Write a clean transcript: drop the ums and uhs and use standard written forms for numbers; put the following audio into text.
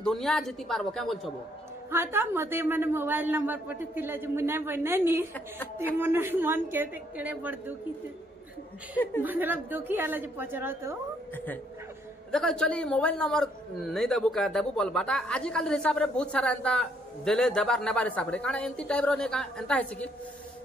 ଦୁନିଆ ଜିତି ପାରବ, କେଁ ବୋଲଛ ବୋ? ହଁ ତ, ମତେ ମାନେ ମୋବାଇଲ ନମ୍ବର ପଠେଇଥିଲା ଯେ ମୁଇଁ ନାଇଁ ବନେଇନି, ତେ ମନ କେତେ କେଡ଼େ ବଡ଼ ଦୁଖୀ, ମତଲବ ଦୁଖୀ ହେଲା ଯେ ପଚର ତ। ଦେଖ, actually mobile number ନାଇଁ ଦେବୁ କା ଦେବୁ ବଲବାଟା ଆଜିକାଲି ହିସାବରେ ବହୁତ ସାରା ଏନ୍ତା ଦେଲେ ଦେବାର ନେବାର ହିସାବରେ କାଣା ଏମିତି ଟାଇପ୍ର ନେ ଏନ୍ତା ହେସି କି।